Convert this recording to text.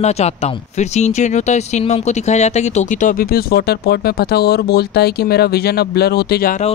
चाहता हूँ। फिर सीन चेंज होता है। इस सीन में हमको दिखाया जाता है कि तोकितो अभी भी उस वाटर पॉट में फंसा हुआ और बोलता है कि मेरा विजन अब ब्लर होते जा रहा है।